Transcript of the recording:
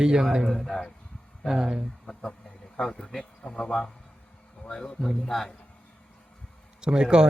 อย่างหนึ่ง ได้ มันตกเนี่ยเข้าจุดนี้ต้องระวัง เอาไว้ว่าไปได้ สมัยก่อน